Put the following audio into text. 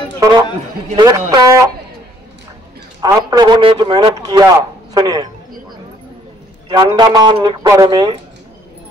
सुनो, एक तो आप लोगों ने जो मेहनत किया, सुनिए, अंडमान निकोबार में।